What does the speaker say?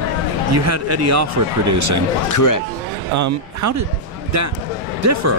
You had Eddie Offord producing. Correct. How did that differ?